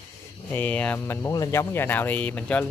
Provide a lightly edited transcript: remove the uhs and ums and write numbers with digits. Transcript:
Thì mình muốn lên giống giờ nào thì mình cho lên.